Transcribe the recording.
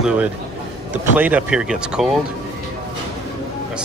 Fluid. The plate up here gets cold.